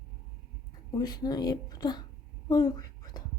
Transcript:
우리 순아 예쁘다. 아이고 예쁘다.